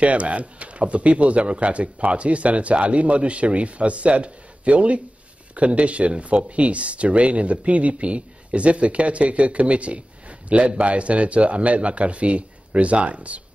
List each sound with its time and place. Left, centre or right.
0.0 s speech: right